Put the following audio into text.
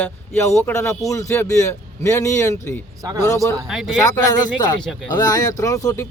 એ આ ઓકડાના પુલ છે બે મેન એન્ટ્રી, બરોબર, સાંકડા રસ્તા. હવે અહીંયા 300.